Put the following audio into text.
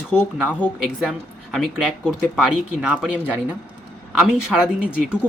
হোক না হোক, এক্সাম আমি ক্র্যাক করতে পারি কি না পারি আমি জানি না, আমি সারাদিনে যেটুকু।